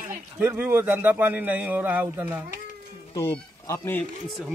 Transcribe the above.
फिर भी वो धंधा पानी नहीं हो रहा उतना। तो आपने।